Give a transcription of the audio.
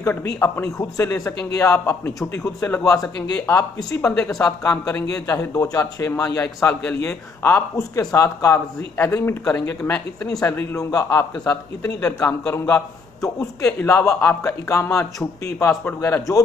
Ticket भी अपनी खुद से ले सकेंगे, आप अपनी छुट्टी खुद से लगवा सकेंगे। आप किसी बंदे के साथ काम करेंगे, चाहे 2, 4, 6 माह या 1 साल के लिए, आप उसके साथ कागजी एग्रीमेंट करेंगे कि मैं इतनी सैलरी लूंगा, आपके साथ इतनी देर काम करूंगा। तो उसके अलावा आपका इकामा, छुट्टी, पासपोर्ट वगैरह जो।